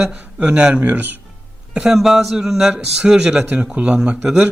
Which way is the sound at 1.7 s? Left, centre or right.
Centre.